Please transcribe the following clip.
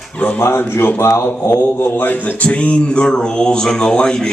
Remind you about all the teen girls and the ladies.